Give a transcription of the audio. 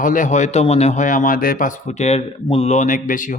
তাহলে হয়তো মনে হয় আমাদের পাসপোর্টের মূল্য অনেক বেশি।